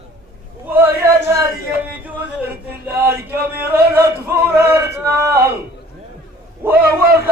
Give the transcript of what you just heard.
Wa ya nari ya tudert la lkamira la tfurarta. Wa